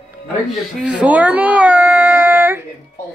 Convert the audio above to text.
Four more.